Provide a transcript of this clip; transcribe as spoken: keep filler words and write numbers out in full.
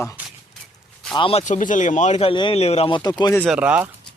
ఆమె చూపించాలి, మామిడికాయలు ఏం లేవురా, మొత్తం కోసేశారా.